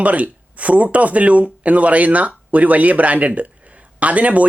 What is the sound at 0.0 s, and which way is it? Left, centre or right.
Speech, right.